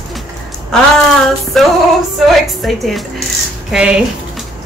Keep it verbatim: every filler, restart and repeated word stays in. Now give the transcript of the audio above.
Ah, so, so excited. Okay.